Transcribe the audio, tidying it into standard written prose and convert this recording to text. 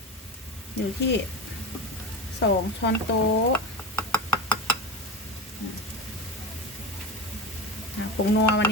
อยู่ที่ 2 ช้อนโต๊ะ ผงนัววัน